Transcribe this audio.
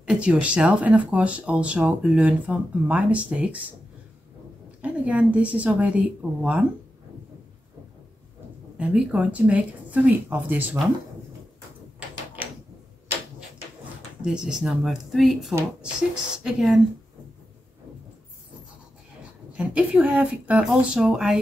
it yourself, and of course also learn from my mistakes. And again, this is already one, and we're going to make 3 of this one. This is number 3, 4, 6 again. And if you have also, I